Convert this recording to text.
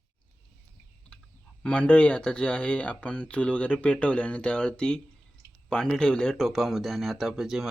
मंडळी, आता जे आहे आपण चूल वगैरे पेटवले आणि त्यावरती पाणी ठेवले आहे टोपामध्ये आणि आता आपण जे.